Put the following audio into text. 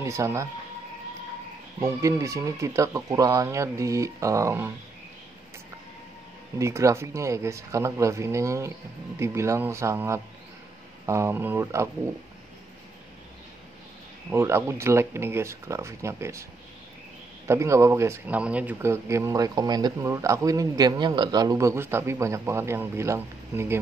Di sana. Mungkin di sini kita kekurangannya di grafiknya ya guys, karena grafiknya ini dibilang sangat menurut aku jelek ini guys grafiknya guys. Tapi nggak apa-apa guys, namanya juga game recommended. Menurut aku ini gamenya nggak terlalu bagus, tapi banyak banget yang bilang ini game.